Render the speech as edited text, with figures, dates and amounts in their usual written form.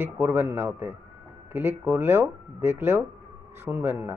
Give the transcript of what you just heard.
করবেন না, ওতে ক্লিক করলেও দেখলেও শুনবেন না।